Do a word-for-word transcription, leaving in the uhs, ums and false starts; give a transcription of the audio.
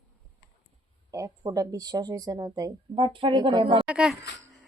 এক ফোঁটা বিশ্বাস হয়েছে না তাই। বাটফারি করে। টাকা।